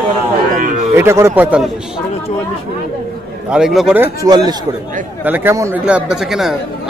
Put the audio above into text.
এটা করে 45, আর এগুলো করে 44 করে। তাহলে কেমন এগুলা বেচা কেনা?